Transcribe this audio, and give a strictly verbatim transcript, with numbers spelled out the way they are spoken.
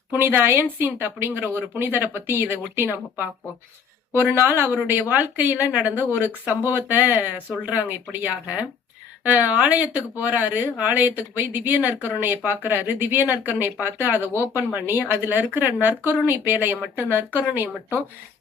புனித அயன்சிந்த் அப்படிங்கிற ஒரு புனிதரை பத்தி இதை ஒட்டி நம்ம பார்ப்போம். ஒரு நாள் அவருடைய வாழ்க்கையில நடந்த ஒரு சம்பவத்தை சொல்றாங்க இப்படியாக. ஆலயத்துக்கு போறாரு. ஆலயத்துக்கு போய் திவ்ய நற்கருணையை பாக்குறாரு. திவ்ய நற்கருணையை பார்த்து அதை ஓபன் பண்ணி அதுல இருக்கிற நற்கருணை பேழையை மட்டும் நற்கருணையை மட்டும்.